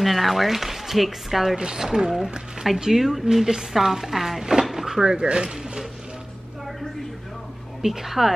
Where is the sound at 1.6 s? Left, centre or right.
Right.